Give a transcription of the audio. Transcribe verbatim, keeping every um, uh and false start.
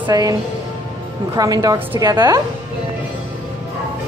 Saying I'm cramming dogs together.